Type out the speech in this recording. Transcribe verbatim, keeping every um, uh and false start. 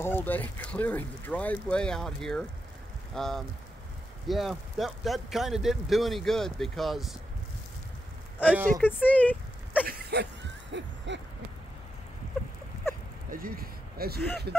Whole day clearing the driveway out here. Um, yeah, that, that kind of didn't do any good because, well, As you can see. As you, as you can